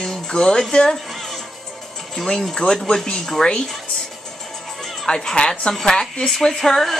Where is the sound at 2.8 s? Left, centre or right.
Left.